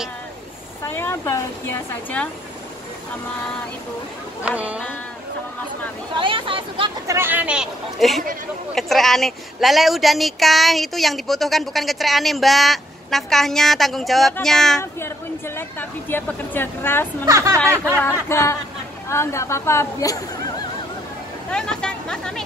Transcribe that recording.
Saya bahagia saja sama itu, Alina sama Mas Mami. Soalnya saya suka kecereane. Kecereane. Lele udah nikah itu yang dibutuhkan bukan kecereane, Mbak. Nafkahnya, tanggung jawabnya. Ya, biarpun jelek tapi dia bekerja keras menafkahi keluarga. Nggak apa-apa biar. Tapi Mas Ami.